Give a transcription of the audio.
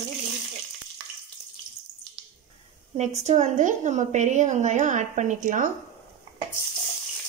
Next வந்து நம்ம பெரிய வெங்காயம் ஆட் பண்ணிக்கலாம்.